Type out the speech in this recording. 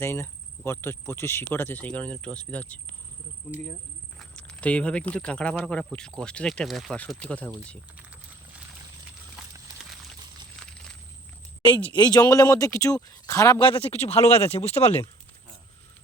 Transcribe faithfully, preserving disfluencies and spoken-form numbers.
তাই না, গর্ত প্রচুর শিকড় আছে, সেই কারণে একটু অসুবিধা হচ্ছে। কোন দিকে? তো এইভাবে কিন্তু কাঁকড়া বার করা প্রচুর কষ্টের একটা ব্যাপার, সত্যি কথা বলছি। এই এই জঙ্গলের মধ্যে কিছু খারাপ গাছ আছে, কিছু ভালো গাছ আছে, বুঝতে পারলেন?